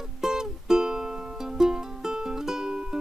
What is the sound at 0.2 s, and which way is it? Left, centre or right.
Music, centre.